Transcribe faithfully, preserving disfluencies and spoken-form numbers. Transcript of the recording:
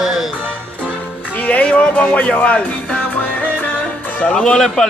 Y de ahí vamos para Guayabal. Saludos.